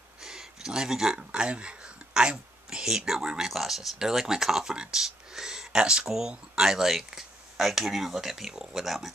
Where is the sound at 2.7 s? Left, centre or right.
Centre.